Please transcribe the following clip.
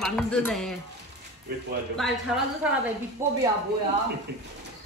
만드네. 왜 도와줘? 말 잘하는 사람의 비법이야 뭐야.